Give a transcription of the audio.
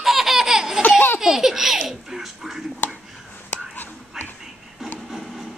Faster than fast, quicker than quick. I am lightning.